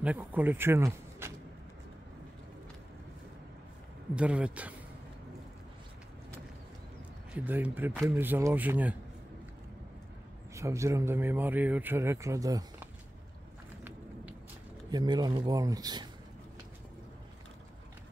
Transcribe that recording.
Neku količinu drveta i da im pripremi za loženje, s obzirom da mi je Marija juče rekla da je Milan u bolnici.